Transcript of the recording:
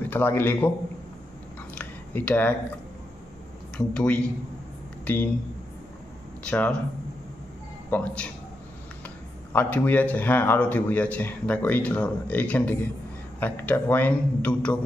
তাহলে আগে লেখো, এটা 1 2 3 4 5। আর ত্রিভুজ আছে? হ্যাঁ, আরও ত্রিভুজ আছে। দেখো এইটা ধরো, এইখান থেকে একটা পয়েন্ট, দুটো।